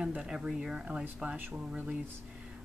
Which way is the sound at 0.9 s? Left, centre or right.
Right.